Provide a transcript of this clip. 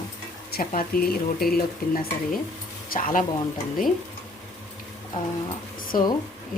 చపాతీ రోటీల్లోకి తిన్నా సరే చాలా బాగుంటుంది. సో.